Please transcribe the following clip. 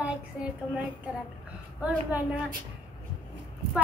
Like, share, comment करा। और मैं ना।